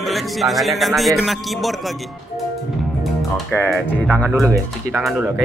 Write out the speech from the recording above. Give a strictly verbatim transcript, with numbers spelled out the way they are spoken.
Boleh kesini sini Tangannya kena, guys. nanti Kena keyboard lagi. Oke, cuci tangan dulu guys, cuci tangan dulu, oke.